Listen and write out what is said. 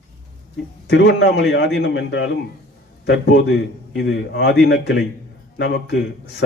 திருவண்ணாமலை ஆதீனம் என்றாலும் தற்போது இது ஆதீன கிளை. நமக்கு.